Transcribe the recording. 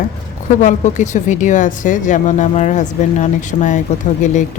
খুব অল্প কিছু ভিডিও আছে, যেমন আমার হাজব্যান্ড অনেক সময় কোথাও গেলে একটু